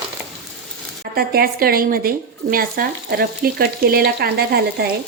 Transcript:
आता त्याच कढईमध्ये मी असा रफली कट केलेला कांदा घालत आहे.